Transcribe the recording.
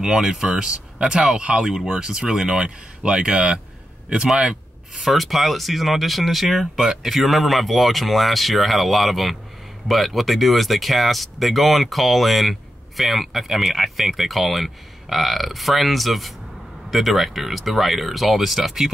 Wanted first. That's how Hollywood works. It's really annoying. Like, it's my first pilot season audition this year, but if you remember my vlogs from last year, I had a lot of them. But what they do is they go and call in I think they call in friends of the directors, the writers, all this stuff. People.